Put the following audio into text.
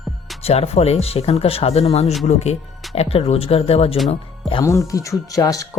যার ফলে সেখানকার সাধারণ মানুষগুলোকে একটা রোজগার দেওয়ার জন্য এমন কিছু চাষ।